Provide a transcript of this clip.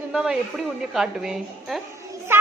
நான் எப்படி உன்னை காட்டுவேன்? ஆ?